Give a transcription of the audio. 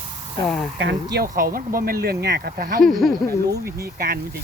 จ้า การเกี่ยวข้าวมันก็บ่แม่นเรื่องยากครับ ถ้าเฮารู้นะ รู้วิธีการมันจะ